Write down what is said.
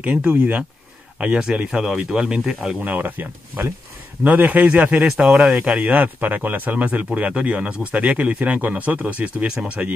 Que en tu vida hayas realizado habitualmente alguna oración, ¿vale? No dejéis de hacer esta obra de caridad para con las almas del purgatorio. Nos gustaría que lo hicieran con nosotros si estuviésemos allí.